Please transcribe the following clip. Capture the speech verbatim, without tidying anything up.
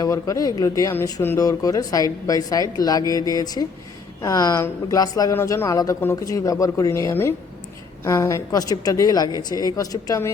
ব্যবহার করে এগুলো দিয়ে আমি সুন্দর করে side by side লাগিয়ে দিয়েছি। গ্লাস লাগানোর জন্য আলাদা কোনো কিছুই ব্যবহার করিনি আমি, কস্টিপটা দিয়ে লাগিয়েছি। এই কস্টিপটা আমি।